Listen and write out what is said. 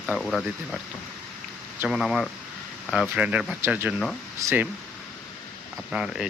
ওরা দিতে পারতো। যেমন আমার ফ্রেন্ডের বাচ্চার জন্য সেম আপনার এই।